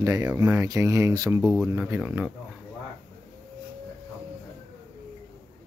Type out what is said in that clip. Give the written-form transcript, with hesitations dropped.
ໄດ້ອອກມາແຂງແຮງສົມບູນເນາະພີ່ນ້ອງເນາະ.